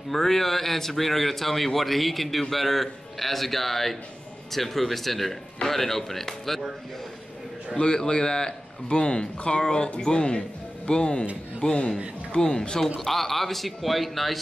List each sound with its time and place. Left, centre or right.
0.1 s a man's voice: centre
7.7 s speech: left
12.4 s speech: left
12.8 s a man's voice: centre